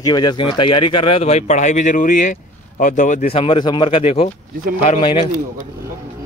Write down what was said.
की वजह से तैयारी कर रहे हो तो भाई पढ़ाई भी जरूरी है। और दिसंबर का देखो हर महीने नहीं होगा।